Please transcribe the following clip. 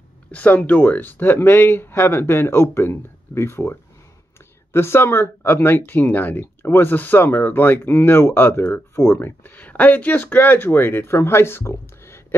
some doors that may haven't been opened before. The summer of 1990 was a summer like no other for me. I had just graduated from high school.